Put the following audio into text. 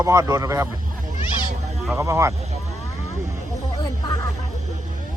มาฮอดโดนไปครับ เขาก็มาฮอด โอ้โหเอิญป้า